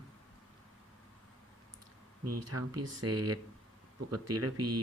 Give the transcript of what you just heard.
มีทั้งพิเศษปกติและ